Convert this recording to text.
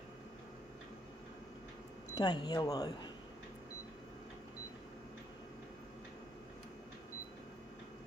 Going yellow.